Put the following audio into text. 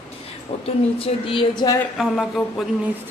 ও তো নিচে দিয়ে যায় আমাকে, ওপর নিচ।